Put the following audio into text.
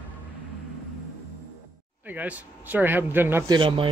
Hey guys, sorry I haven't done an update on my